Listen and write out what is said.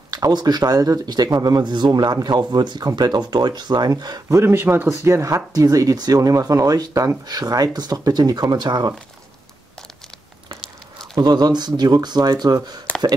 Ausgestaltet. Ich denke mal, wenn man sie so im Laden kauft, wird sie komplett auf Deutsch sein. Würde mich mal interessieren, hat diese Edition jemand von euch? Dann schreibt es doch bitte in die Kommentare. Und ansonsten die Rückseite.